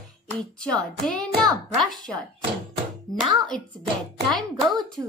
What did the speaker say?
Eat your dinner, brush your teeth. Now it's bedtime, go to